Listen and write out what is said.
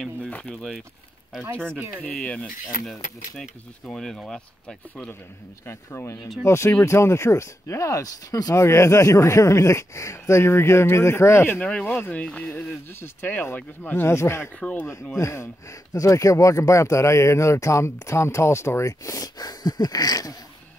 Too late. I turned to pee, and the snake was just going in the last like foot of him. He was kind of curling in. Oh, so you were telling the truth? Yes. Okay, I thought you were giving me the crap. And there he was, and it was just his tail like this much. No, and he kind of curled it and went in. That's why I kept walking by. I thought, oh yeah, another Tom Tall story.